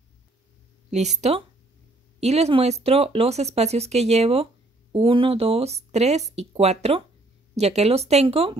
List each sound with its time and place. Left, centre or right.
0.8 s speech: right